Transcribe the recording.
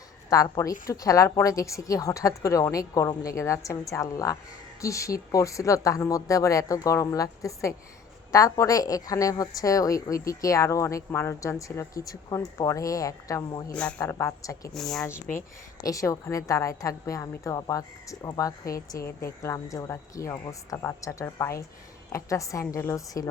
তারপর একটু খেলার পরে দেখছি কি হঠাৎ করে অনেক গরম লেগে যাচ্ছে। আমি বলছি, আল্লাহ কি শীত পড়ছিল, তার মধ্যে আবার এত গরম লাগতেছে। তারপরে এখানে হচ্ছে ওইদিকে আরও অনেক মানুষজন ছিল। কিছুক্ষণ পরে একটা মহিলা তার বাচ্চাকে নিয়ে আসবে, এসে ওখানে দাঁড়ায় থাকবে। আমি তো অবাক অবাক হয়ে চেয়ে দেখলাম যে ওরা কি অবস্থা, বাচ্চাটার পায়ে একটা স্যান্ডেলও ছিল।